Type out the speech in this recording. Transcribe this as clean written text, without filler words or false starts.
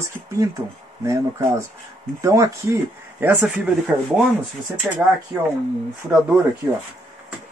Que pintam, né, no caso. Então aqui, essa fibra de carbono, se você pegar aqui, ó, um furador aqui, ó.